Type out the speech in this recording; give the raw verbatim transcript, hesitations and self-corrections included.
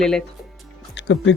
Les lettres. Que.